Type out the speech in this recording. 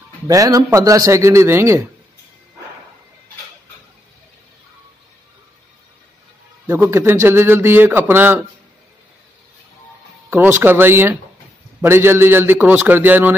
बहन हम 15 सेकंड ही देंगे। देखो कितनी जल्दी जल्दी ये अपना क्रॉस कर रही हैं, बड़ी जल्दी जल्दी क्रॉस कर दिया इन्होंने।